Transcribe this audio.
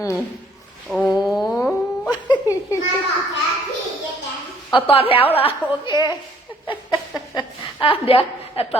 โอ้ มาต่อแถวที่ยายแตน เอาต่อแถวเหรอ โอเค อ่ะ เดี๋ยวต่อ